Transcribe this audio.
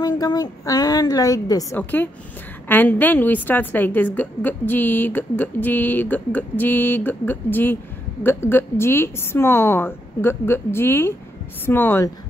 Coming, and like this, okay? And then we start like this: G, G, G, G, G, G, G, G, G, G, G, small, G, G, G, small.